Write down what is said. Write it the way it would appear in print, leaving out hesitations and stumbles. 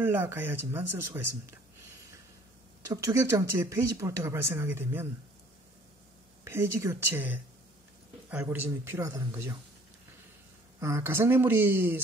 올라가야지만 쓸 수가 있습니다. 즉 주기억장치에 page fault가 발생하게 되면 페이지 교체 알고리즘이 필요하다는 거죠. 가상 메모리.